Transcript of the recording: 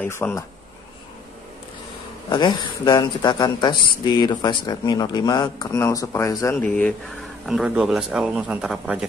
iPhone lah. Oke, dan kita akan tes di device Redmi Note 5 kernel Super Ryzen di Android 12L Nusantara Project.